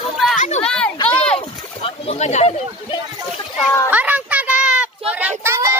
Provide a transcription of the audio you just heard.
Orang Tagap. Orang Tagap.